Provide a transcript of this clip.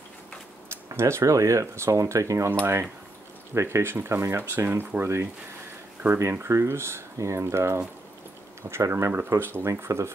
That's really it. That's all I'm taking on my vacation coming up soon for the Caribbean cruise, and I'll try to remember to post a link for the